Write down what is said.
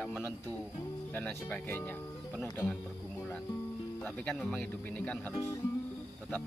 Menentu dan lain sebagainya, penuh dengan pergumulan. Tapi kan memang hidup ini kan harus tetap.